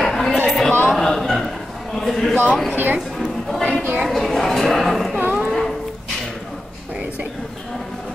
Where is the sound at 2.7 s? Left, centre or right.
Right.